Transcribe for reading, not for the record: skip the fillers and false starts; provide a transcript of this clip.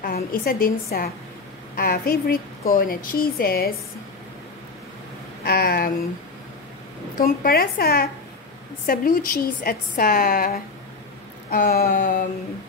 Isa din sa favorite ko na cheeses. Kumpara sa blue cheese at sa